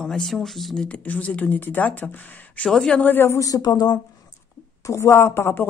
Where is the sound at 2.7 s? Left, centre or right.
Centre.